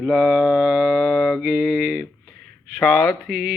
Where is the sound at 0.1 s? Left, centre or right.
Centre.